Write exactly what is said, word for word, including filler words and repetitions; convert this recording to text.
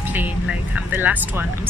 Plane, like I'm the last one. I'm